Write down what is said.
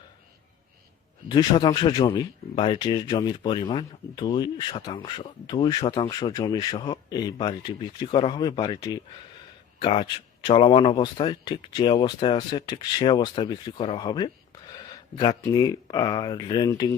2 শতাংশ জমি, বাড়িটির জমির পরিমাণ 2 শতাংশ। 2 শতাংশ জমি সহ এই বাড়িটি বিক্রি করা হবে। বাড়িটি কাজ চলমান অবস্থায়, ঠিক যে অবস্থায় আছে ঠিক সে অবস্থায় বিক্রি করা হবে। গাঁথনি, রেন্টিং।